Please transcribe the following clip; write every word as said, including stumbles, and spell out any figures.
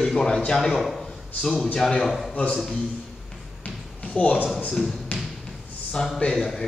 移过来加六，十五加六，二十一，或者是三倍的。